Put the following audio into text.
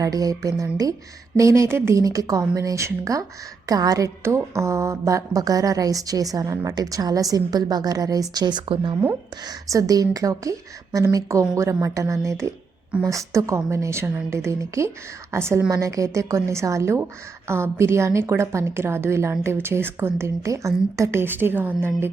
Ready అయిపోయిందండి. నేనైతే దీనికి కాంబినేషన్గా క్యారెట్తో బగారా రైస్ చేశాను అనమాట. ఇది చాలా సింపుల్ బగారా రైస్ చేసుకున్నాము. సో దీంట్లోకి మనం ఈ గోంగూర మటన్ అనేది మస్తు కాంబినేషన్ అండి. దీనికి అసలు మనకైతే కొన్నిసార్లు బిర్యానీ కూడా పనికిరాదు ఇలాంటివి చేసుకొని తింటే, అంత టేస్టీగా ఉందండి.